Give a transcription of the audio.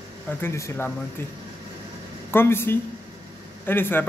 En train de se lamenter. Comme si elle ne savait pas.